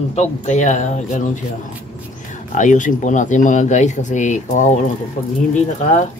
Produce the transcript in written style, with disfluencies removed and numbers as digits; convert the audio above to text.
Untog, kaya ganun siya. Ayusin po natin mga guys kasi kawawa naman ito pag hindi naka.